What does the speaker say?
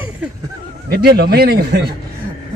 ግድ የለውም፣ እኔ ነኝ።